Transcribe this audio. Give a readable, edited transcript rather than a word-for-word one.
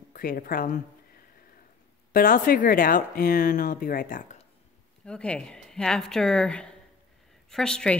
create a problem. But I'll figure it out and I'll be right back. Okay, after frustration.